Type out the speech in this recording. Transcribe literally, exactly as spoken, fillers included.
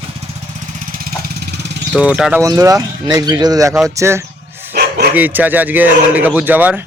তো টাটা বন্ধুরা, নেক্সট ভিডিওতে দেখা হচ্ছে। দেখি ইচ্ছা আছে আজকে মল্লিকাপুর যাওয়ার।